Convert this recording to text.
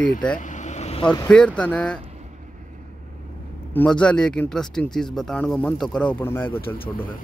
है। और फिर तने मजा ले एक इंटरेस्टिंग चीज बताने को मन तो करो, पण मैं को चल छोड़ो है।